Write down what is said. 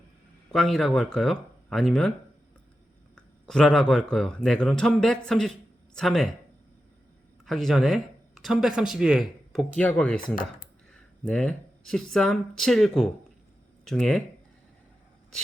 꽝이라고 할까요? 아니면 구라라고 할까요? 네, 그럼 1133회 하기 전에 1132회 복귀하고 가겠습니다. 네, 13, 7, 9 중에.